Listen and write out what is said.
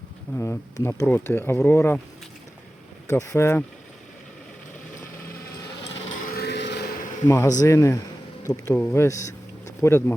Напроти Аврора, кафе, магазини, тобто весь поряд.